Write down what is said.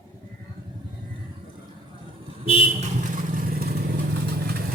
(no speech)